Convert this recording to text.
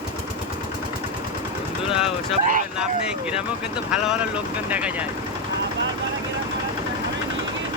বন্ধুরা, ওসব বলে লাভ নেই, গ্রামেও কিন্তু ভালো ভালো লোকজন দেখা যায়।